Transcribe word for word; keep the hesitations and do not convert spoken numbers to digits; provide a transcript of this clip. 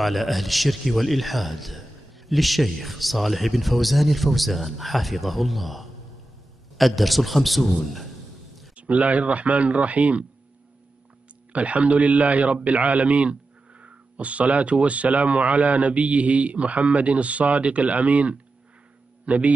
على أهل الشرك والإلحاد للشيخ صالح بن فوزان الفوزان حفظه الله. الدرس الخمسون. بسم الله الرحمن الرحيم. الحمد لله رب العالمين، والصلاة والسلام على نبيه محمد الصادق الأمين، نبي.